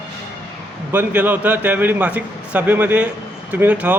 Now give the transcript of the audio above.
बंद केला होता. त्यावेळी मासिक सभेमध्ये तुम्ही ठराव.